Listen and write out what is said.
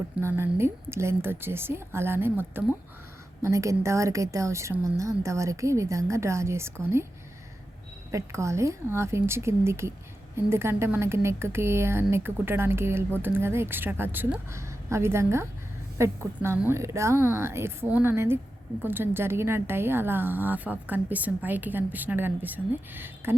పెట్టుకుంటున్నానండి length వచ్చేసి. అలానే మొత్తము మనకి ఎంతవరకు అయితే అవసరం ఉందో అంతవరకు ఈ విధంగా డ్రా చేసుకొని పెట్టుకోవాలి. హాఫ్ ఇంచ్ కిందికి, ఎందుకంటే మనకి నెక్ కుట్టడానికి వెళ్ళిపోతుంది కదా ఎక్స్ట్రా ఖర్చులు, ఆ విధంగా పెట్టుకుంటున్నాము. ఇక్కడ ఈ ఫోన్ అనేది కొంచెం జరిగినట్టు అయ్యి అలా హాఫ్ హాఫ్ కనిపిస్తుంది, పైకి కనిపిస్తున్నట్టు కనిపిస్తుంది. కానీ.